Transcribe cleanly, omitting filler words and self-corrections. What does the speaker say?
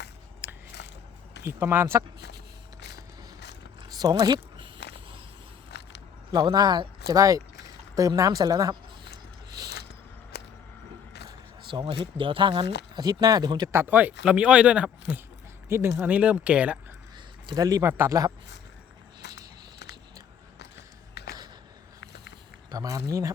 อีกประมาณสัก2 อาทิตย์ เราน่าจะได้เติมน้ำเสร็จแล้วนะครับ2 อาทิตย์เดี๋ยวถ้างั้นอาทิตย์หน้าเดี๋ยวผมจะตัดอ้อย เรามีอ้อยด้วยนะครับนี่นิดนึงอันนี้เริ่มแก่แล้ว จะได้รีบมาตัดแล้วครับ ประมาณนี้นะครับ